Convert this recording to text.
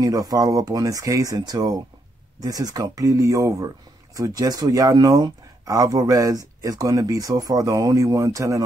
To follow up on this case until this is completely over. So just so y'all know, Alvarez is going to be so far the only one telling.